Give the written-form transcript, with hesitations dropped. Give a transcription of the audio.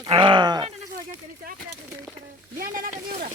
मेंढ्या नका घेऊ.